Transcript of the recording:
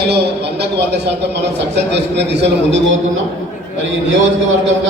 100కు 100% మనం సక్సెస్ చేసుకునే దిశలో ముందుకు పోతున్నాం. మరి ఈ నియోజకవర్గంలో.